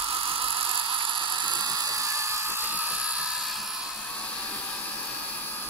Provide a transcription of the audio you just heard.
(no speech)